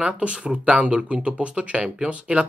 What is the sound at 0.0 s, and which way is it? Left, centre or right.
Speech, right.